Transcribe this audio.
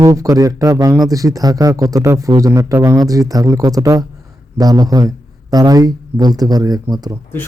অনুভব করে একটা বাংলাদেশি থাকা কতটা প্রয়োজন, একটা বাংলাদেশি থাকলে কতটা ভালো হয়, তারাই বলতে পারে একমাত্র।